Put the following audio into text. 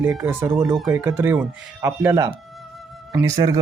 सर्व लोक एकत्र येऊन आपल्याला निसर्ग.